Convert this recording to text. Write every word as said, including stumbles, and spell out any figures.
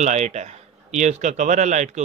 Light है, ये उसका कवर है लाइट के।